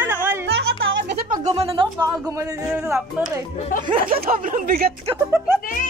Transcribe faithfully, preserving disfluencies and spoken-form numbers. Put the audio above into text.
Nakakatakot kasi pag gumanon ako, baka gumanon yung raptor eh. Kasi sobrang bigat ko. Hindi!